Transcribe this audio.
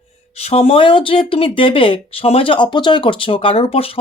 সময়ও যে তুমি দেবে, সময় যে অপচয় করছো, কারোর উপর।